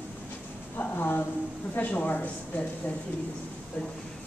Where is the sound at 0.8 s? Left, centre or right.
Left.